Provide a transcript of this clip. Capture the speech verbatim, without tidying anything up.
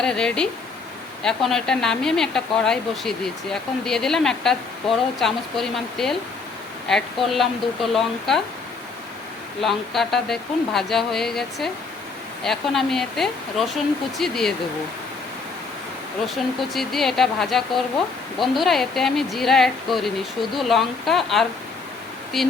Ready. এখন এটা নামিয়ে আমি একটা কড়াই বসিয়ে দিয়েছি। এখন দিয়ে দিলাম একটা বড় চামচ পরিমাণ তেল, অ্যাড করলাম দুটো লঙ্কা। লঙ্কাটা দেখুন ভাজা হয়ে গেছে। এখন আমি এতে রসুন কুচি দিয়ে দেব। রসুন কুচি দিয়ে এটা ভাজা করব। বন্ধুরা, এতে আমি জিরা অ্যাড করিনি, শুধু লঙ্কা আর তিন।